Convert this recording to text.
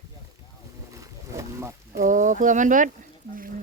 โอ้เพื่อมันเบิด